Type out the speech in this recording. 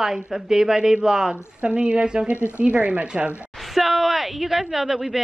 Life of day-by-day vlogs, something you guys don't get to see very much of. So you guys know that we've been